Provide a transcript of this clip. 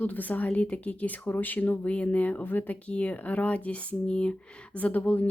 Тут взагалі такі якісь хороші новини, ви такі радісні, задоволені.